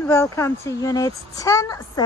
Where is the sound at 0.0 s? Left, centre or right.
Centre.